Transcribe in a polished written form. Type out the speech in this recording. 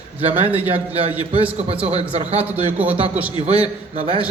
Для мене, як для єпископа цього екзархату, до якого також і ви належите.